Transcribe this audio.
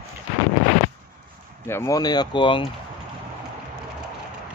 Nya mo ni ako ang.